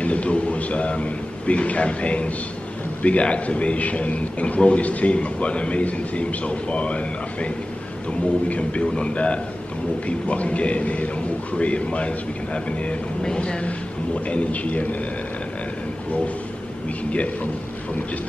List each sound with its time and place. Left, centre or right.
0.0 s a man's voice: left
17.1 s a man's voice: left